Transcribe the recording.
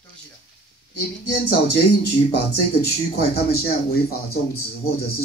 对不起了，你明天找捷运局把这个区块，他们现在违法种植或者是。